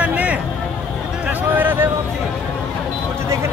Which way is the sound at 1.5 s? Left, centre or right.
Right.